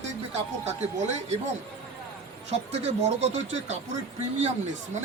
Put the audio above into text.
দেখবে কাপড় কাকে বলে। এবং সব থেকে বড় কথা হচ্ছে কাপড়ের প্রিমিয়ামনেস, মানে।